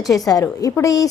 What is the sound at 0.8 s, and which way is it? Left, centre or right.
Speech, left.